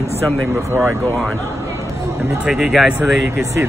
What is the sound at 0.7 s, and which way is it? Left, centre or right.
Speech, right.